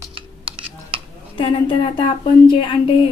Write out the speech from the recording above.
त्यानंतर आता आपण जे अंडे